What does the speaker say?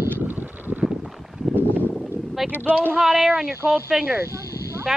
Like you're blowing hot air on your cold fingers.